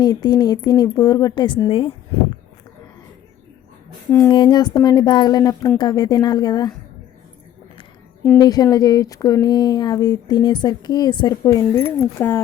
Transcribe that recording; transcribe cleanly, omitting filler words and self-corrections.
తిని తిని బోర్ కొట్టేసింది. ఏం చేస్తామండి, బాగలేనప్పుడు ఇంకా అవే తినాలి కదా. ఇంజక్షన్లు చేయించుకొని అవి తినేసరికి సరిపోయింది. ఇంకా.